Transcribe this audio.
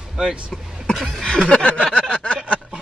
Thanks.